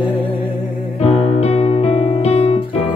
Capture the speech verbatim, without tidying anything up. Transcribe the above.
(no speech)